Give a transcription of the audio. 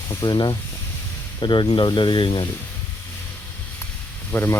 അപ്പോൾ പിന്നെ പരിപാടി ഉണ്ടാവില്ല അത് കഴിഞ്ഞാൽ. പരമാവധി.